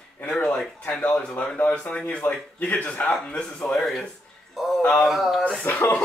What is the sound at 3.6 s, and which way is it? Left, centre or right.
Speech, centre.